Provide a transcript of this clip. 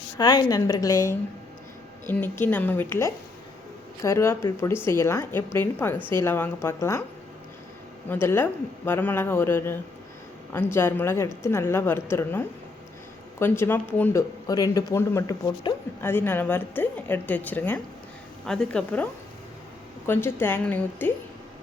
Hi நண்பர்களே, இன்றைக்கி நம்ம வீட்டில் கருவேப்பிலை பொடி செய்யலாம். எப்படின்னு செய்யலாம் வாங்க பார்க்கலாம். முதல்ல வரமிளகா ஒரு 5-6 மிளகா எடுத்து நல்லா வறுத்துடணும். கொஞ்சமாக பூண்டு ஒரு 2 பூண்டு மட்டும் போட்டு அதையும் நல்லா வறுத்து எடுத்து வச்சுருங்க. அதுக்கப்புறம் கொஞ்சம் தேங்காய் ஊற்றி.